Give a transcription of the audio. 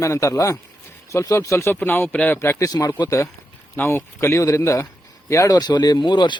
Man ಅಂತಾರಲ್ಲ, ಸ್ವಲ್ಪ ಸ್ವಲ್ಪ ಸ್ವಲ್ಪ ಸ್ವಲ್ಪ ನಾವು ಪ್ರಾಕ್ಟೀಸ್ ಮಾಡ್ಕೋತ ನಾವು ಕಲಿಯೋದ್ರಿಂದ 2 ವರ್ಷ ಹೋಲಿ, 3 ವರ್ಷ.